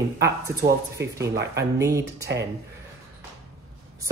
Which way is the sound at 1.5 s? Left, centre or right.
Centre.